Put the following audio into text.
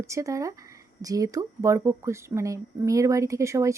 তারা, যেহেতু বরপক্ষ মানে মেয়ের বাড়ি থেকে সবাই।